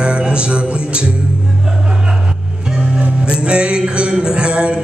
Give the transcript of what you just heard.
Was ugly too. Then they couldn't have had.